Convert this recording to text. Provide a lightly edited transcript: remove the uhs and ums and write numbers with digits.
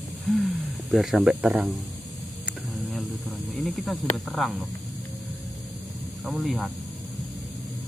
Biar sampai terang. Ini kita sudah terang loh. Kamu lihat.